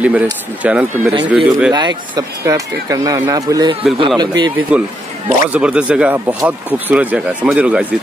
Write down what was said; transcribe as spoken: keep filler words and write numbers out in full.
मेरे चैनल पे, मेरे इस वीडियो पे लाइक सब्सक्राइब करना ना भूले, बिल्कुल ना भूले, बिल्कुल। बहुत जबरदस्त जगह है, बहुत खूबसूरत जगह है, समझ रहे हो गाइस।